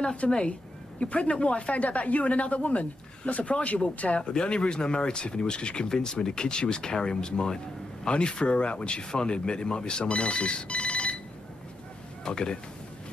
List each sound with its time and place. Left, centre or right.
0.5 s speech: left
8.1 s speech: left
12.3 s speech: left